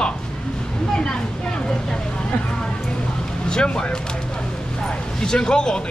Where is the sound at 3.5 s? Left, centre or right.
Centre.